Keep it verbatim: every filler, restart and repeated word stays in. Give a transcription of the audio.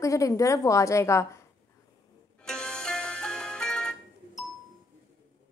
जो रिंगटोन है वो आ जाएगा।